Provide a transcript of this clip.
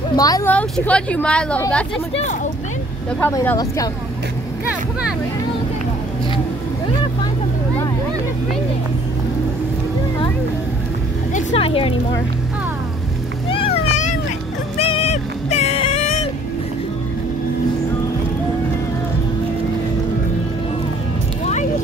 Milo? She called you Milo. That's is it still open? No, probably not. Let's go. No, come on. We're gonna look at. We're gonna find something to buy. I need to bring it. Huh? It's not here anymore. Why are you